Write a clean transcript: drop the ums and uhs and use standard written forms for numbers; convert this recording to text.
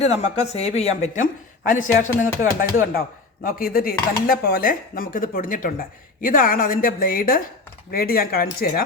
നമുക്ക് സേവ് ചെയ്യാൻ പറ്റും. അതിനുശേഷം നിങ്ങൾക്ക് കണ്ടോ, ഇത് കണ്ടോ, നോക്കി, ഇത് നല്ല പോലെ നമുക്കിത് പൊടിഞ്ഞിട്ടുണ്ട്. ഇതാണ് അതിന്റെ ബ്ലേഡ്. ഞാൻ കാണിച്ചു തരാം.